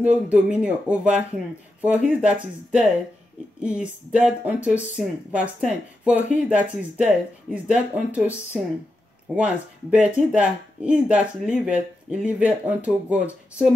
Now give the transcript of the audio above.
No dominion over him. For he that is dead is dead unto sin. Verse 10. For he that is dead is dead unto sin once, but he that liveth, he liveth unto God. So.